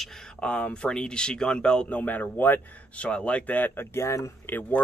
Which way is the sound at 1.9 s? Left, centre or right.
Left.